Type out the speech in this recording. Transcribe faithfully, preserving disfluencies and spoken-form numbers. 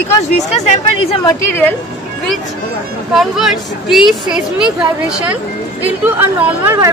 Because viscous damper is a material which converts the seismic vibration into a normal vibration.